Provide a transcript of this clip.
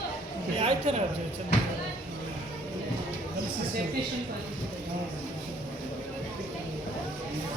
ಆಯ್ತಾನೆ. Deputation.